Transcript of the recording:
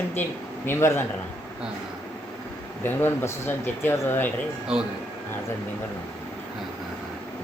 ಸಮಿತಿ ಮೆಂಬರ್ ಅದಾನ್ರಿ ನಾವು. ಹಾಂ. ಬೆಂಗಳೂರಿನ ಬಸವ ಜತ್ತಿ ಅದಲ್ಲ ರೀ. ಹೌದು. ಅದ್ರ ಮೆಂಬರ್ ನಾವು. ಹಾಂ ಹಾಂ ಹಾಂ.